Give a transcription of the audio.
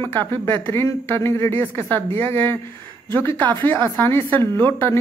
में काफ़ी बेहतरीन टर्निंग रेडियस के साथ दिया गया है, जो कि काफ़ी आसानी से लो टर्निंग।